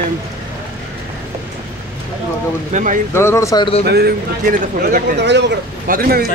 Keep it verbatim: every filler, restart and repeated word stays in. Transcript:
Ma'am आइए। थोड़ा थोड़ा साइड दो। मैम रुकिए नहीं तो फोटो करते हैं। माधुरी मैम।